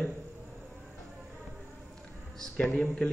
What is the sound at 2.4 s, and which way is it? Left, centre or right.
Speech, centre.